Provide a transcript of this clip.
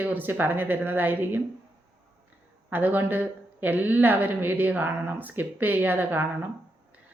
കുറിച്ച് പറഞ്ഞു തരുന്നതായിരിക്കും. അതുകൊണ്ട് എല്ലാവരും വീഡിയോ കാണണം, സ്കിപ്പ് ചെയ്യാതെ കാണണം.